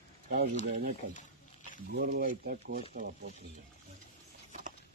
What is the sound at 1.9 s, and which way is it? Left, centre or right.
Speech, right.